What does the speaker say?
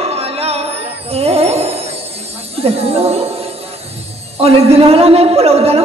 ଏ ଦେଖ, ଅନେକ ଦିନ ହେଲା ଆମେ ଫୁଲ ଉଦ୍ୟାନ।